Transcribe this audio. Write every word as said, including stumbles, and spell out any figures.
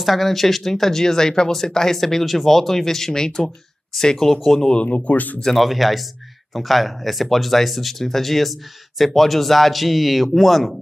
Tem uma garantia de trinta dias aí para você estar recebendo de volta o investimento que você colocou no, no curso, dezenove reais. Então, cara, é, você pode usar esse de trinta dias, você pode usar de um ano.